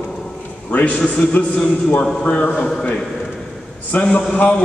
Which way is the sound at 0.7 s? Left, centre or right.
Left.